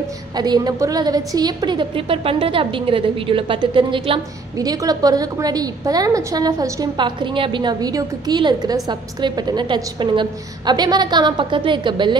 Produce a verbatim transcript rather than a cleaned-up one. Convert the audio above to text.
அது என்ன பொருள், அதை வச்சு எப்படி இதை ப்ரிப்பேர் பண்ணுறது அப்படிங்கிறத வீடியோவில் பார்த்து தெரிஞ்சுக்கலாம். வீடியோக்குள்ளே போகிறதுக்கு முன்னாடி இப்போ தான் நம்ம சேனலை ஃபஸ்ட் டைம் பார்க்குறீங்க அப்படின்னா வீடியோக்கு கீழே இருக்கிற சப்ஸ்கிரைப் பட்டனை டச் பண்ணுங்கள். அப்படியே மறக்காமல் பக்கத்தில் இருக்க பெல்